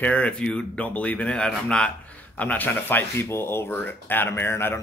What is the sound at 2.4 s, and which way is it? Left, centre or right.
Speech, left.